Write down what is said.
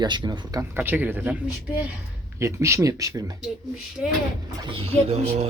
Yaş günü Furkan. Kaça giriyor dedem? 71. 70 mi 71 mi? 70. İyi ki doğdun.